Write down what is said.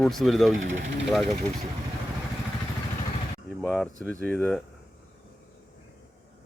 Fruits വലുതാവും ചെയ്യും, dragon fruits. ഈ മാർച്ചിൽ ചെയ്ത.